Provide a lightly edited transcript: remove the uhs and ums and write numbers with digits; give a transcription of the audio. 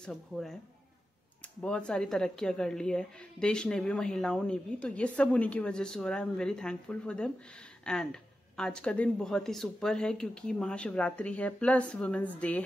सब हो रहा है। बहुत सारी तरक्कियाँ कर ली है देश ने भी, महिलाओं ने भी, तो ये सब उन्हीं की वजह से हो रहा है। I am very thankful for them. And आज का दिन बहुत ही सुपर है क्योंकि महाशिवरात्रि है plus women's day.